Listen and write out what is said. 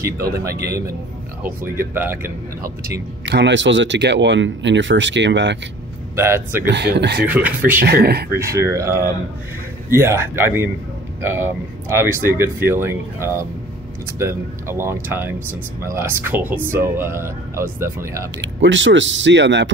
Keep building my game and hopefully get back and help the team. How nice was it to get one in your first game back? That's a good feeling too, for sure, for sure. Yeah, I mean, obviously a good feeling. It's been a long time since my last goal, so I was definitely happy. What did you sort of see on that